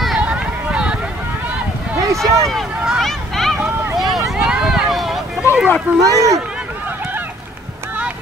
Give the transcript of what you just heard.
Patient! Come on, referee!